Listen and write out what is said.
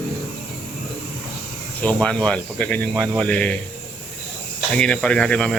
So manual. Pagka ganyang manual eh, hanginan pa rin natin mamaya.